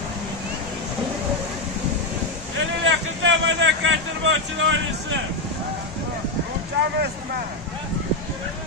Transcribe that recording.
Kelinglar qizlar, mana kontraband chiroylisi. Ruchamiz nima?